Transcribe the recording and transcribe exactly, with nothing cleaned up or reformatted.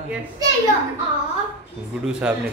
गुड्डू साहब ने।